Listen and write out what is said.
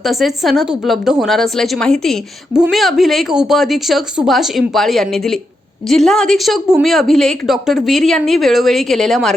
तसेच सनद उपलब्ध होणार असल्याची माहिती भूमी अभिलेख उपअधीक्षक सुभाष इंपाळ यांनी दिली. जिल्हा अधीक्षक भूमी अभिलेख डॉक्टर वीर यांनी वेळोवेळी केलेल्या.